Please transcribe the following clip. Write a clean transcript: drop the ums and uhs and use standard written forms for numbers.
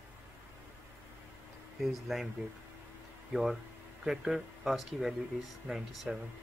Here's Limegate. Your character ASCII value is 97.